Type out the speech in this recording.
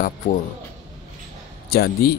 Kapur. Jadi